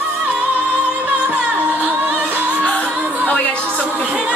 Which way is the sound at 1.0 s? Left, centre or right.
Right.